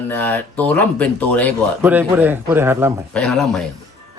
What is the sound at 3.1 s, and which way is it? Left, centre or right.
Speech, centre.